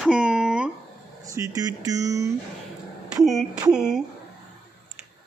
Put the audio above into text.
噗，死嘟嘟，噗噗。